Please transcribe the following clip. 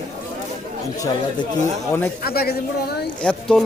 ইনশাল্লাহ দেখি অনেক এত।